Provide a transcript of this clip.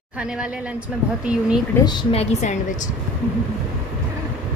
खाने वाले लंच में बहुत ही unique dish Maggi sandwich.